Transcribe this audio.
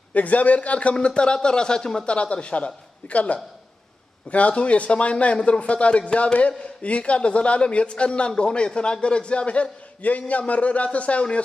የእግዚአብሔር ቃል ከምንጠራጠር ራሳችን መጠራጠር ይሻላል፣ ይቀላል። ምክንያቱ የሰማይና የምድር ፈጣሪ እግዚአብሔር፣ ይህ ቃል ለዘላለም የጸና እንደሆነ የተናገረ እግዚአብሔር የእኛ መረዳት ሳይሆን።